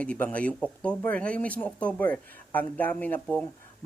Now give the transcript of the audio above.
Di ba ngayong October, ngayong mismo October, ang dami na pong